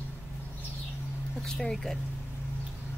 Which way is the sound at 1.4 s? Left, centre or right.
Centre.